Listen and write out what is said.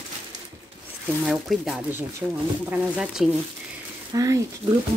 Você tem o maior cuidado, gente. Eu amo comprar na Zattini. Ai, que grupo.